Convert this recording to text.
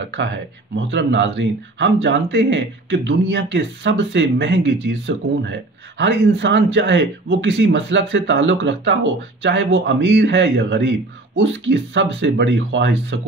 रखा है। मोहतरम नाज़रीन, हम जानते हैं कि दुनिया के सबसे महंगी चीज़ सुकून है। हर इंसान, चाहे वो किसी मसलक से ताल्लुक़ रखता हो, चाहे वो अमीर है या गरीब, उसकी सबसे बड़ी ख्वाहिश सुकून।